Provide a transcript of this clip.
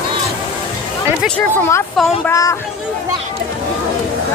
And a picture from my phone, bruh.